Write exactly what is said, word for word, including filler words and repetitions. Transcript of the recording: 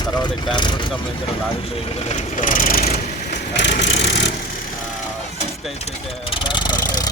తర్వాత ఈ ట్రాన్స్పోర్ట్ సంబంధించిన లారీలు ఏ విధంగా తీసుకోవాలి, సిక్స్ టైర్స్ అయితే ఎంత, ట్వెల్వ్.